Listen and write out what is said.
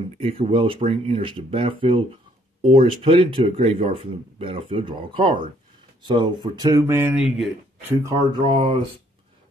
Ichor Wellspring enters the battlefield or is put into a graveyard from the battlefield, draw a card. So for 2 mana, you get 2 card draws.